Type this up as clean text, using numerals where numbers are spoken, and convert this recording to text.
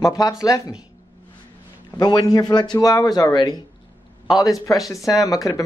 My pops left me. I've been waiting here for like 2 hours already. All this precious time I could have been